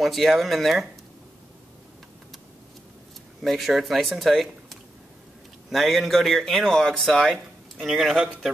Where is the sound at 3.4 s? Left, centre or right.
Centre.